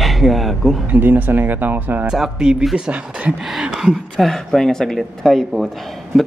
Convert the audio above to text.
Gago, hindi na sanay katawan ko sa activities ah. Pahinga saglit. Ay puta. Ba't